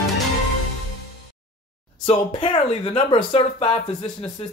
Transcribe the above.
So apparently the number of certified physician assistants